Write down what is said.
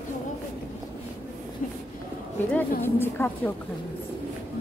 Bir de ikinci kat yok henüz.